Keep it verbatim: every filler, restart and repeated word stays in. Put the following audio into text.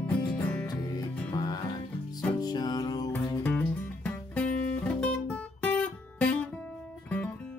Please don't take my sunshine away.